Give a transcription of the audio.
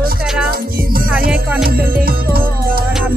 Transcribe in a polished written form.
करा सारी iconic buildings को और।